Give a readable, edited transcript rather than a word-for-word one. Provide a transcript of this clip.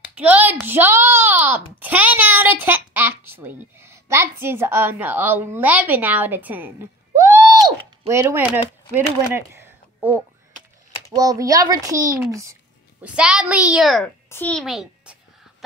Good job! 10 out of 10. Actually, that is an 11 out of 10. Woo! We're the winner. We're the winner. Oh, well, the other teams, sadly, your teammate.